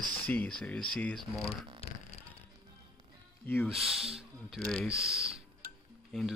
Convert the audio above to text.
C. Series C is more used in today's industry.